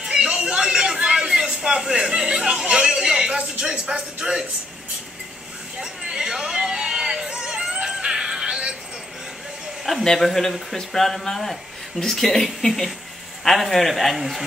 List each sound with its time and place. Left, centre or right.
0.1 s chatter: right
0.9 s speech: right
5.8 s a sound: centre
10.0 s a man's voice: centre